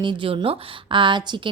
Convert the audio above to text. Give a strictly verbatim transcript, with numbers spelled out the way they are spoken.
জন্য। আর চিকেন।